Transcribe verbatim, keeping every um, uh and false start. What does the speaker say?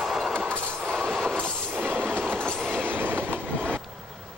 (no speech)